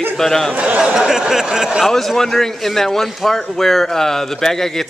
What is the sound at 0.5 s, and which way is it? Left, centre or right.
Speech, right.